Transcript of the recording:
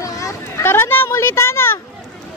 Tara na, mulita na.